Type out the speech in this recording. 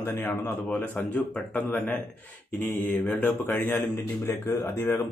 തന്നെയാണെന്നും അതുപോലെ സഞ്ജു പെട്ടെന്ന് തന്നെ ഇനി വേൾഡ് കപ്പ് കഴിഞ്ഞാലും ഇന്ത്യൻ ടീമിലേക്ക് അതിവേഗം.